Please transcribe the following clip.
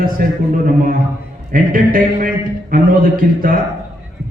ಸೇರಿಕೊಂಡು ನಮ್ಮ ಎಂಟರ್ಟೈನ್ಮೆಂಟ್ ಅನ್ನೋದಕ್ಕಿಂತ.